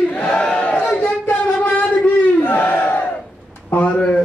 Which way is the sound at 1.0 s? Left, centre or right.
Left.